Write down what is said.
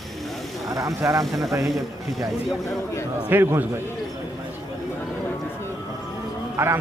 आराम से, आराम से, ना तो यही खिंचाई, फिर घुस गए। आराम।